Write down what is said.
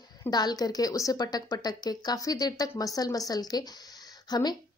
डाल करके उसे पटक पटक के काफ़ी देर तक मसल मसल के हमें।